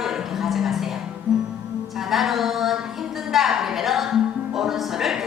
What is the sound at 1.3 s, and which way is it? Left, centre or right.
Music, centre.